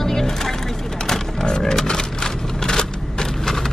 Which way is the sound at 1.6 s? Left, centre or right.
Centre.